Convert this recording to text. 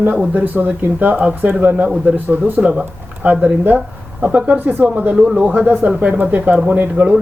ಉದ್ಧರಿಸೋದಕ್ಕಿಂತ ಆಕ್ಸೈಡ್ಗಳನ್ನು ಉದ್ಧರಿಸೋದು ಸುಲಭ. ಆದ್ದರಿಂದ ಅಪಕರ್ಷಿಸುವ ಮೊದಲು ಲೋಹದ ಸಲ್ಫೈಡ್ ಮತ್ತು ಕಾರ್ಬೋನೇಟ್ಗಳು.